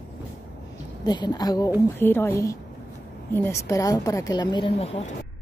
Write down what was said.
Dejen, hago un giro ahí inesperado para que la miren mejor.